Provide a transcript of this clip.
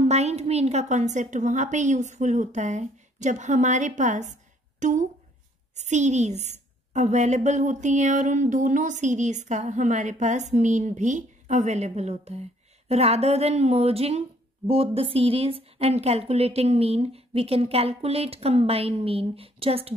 Combined mean का concept वहाँ पे यूजफुल होता है जब हमारे पास to series available होती हैं और उन दोनों सीरीज का हमारे पास मीन भी अवेलेबल होता है। Rather than merging both the series and calculating mean, we can calculate combined mean just.